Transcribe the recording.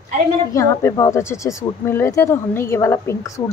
यहाँ पे बहुत अच्छे अच्छे सूट मिल रहे थे, तो हमने ये वाला पिंक सूट।